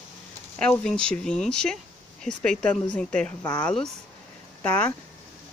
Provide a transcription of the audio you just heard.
É o 20-20, respeitando os intervalos, tá?